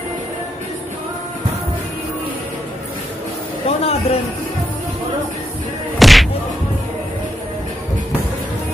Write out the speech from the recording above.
Ikaw na, Adren.